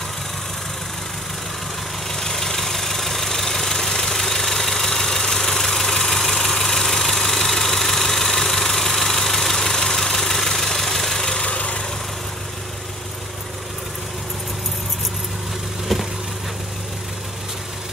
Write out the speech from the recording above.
(no speech)